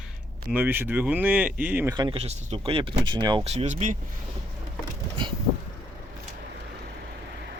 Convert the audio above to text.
Новіші двигуни і механіка шестиступка. Є підключення AUX USB.